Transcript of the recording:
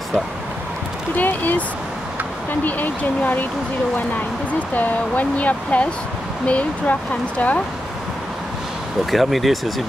Start. Today is 28 January 2019. This is the 1 year plus male dwarf hamster. Okay, how many days has he